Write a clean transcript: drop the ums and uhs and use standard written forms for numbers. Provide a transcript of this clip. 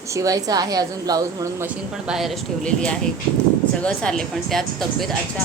शिवायचं आहे अजून ब्लाऊज, म्हणून मशीन पण बाहेरच ठेवलेली आहे. सगळं चालले, पण त्यात तब्येत अचानक.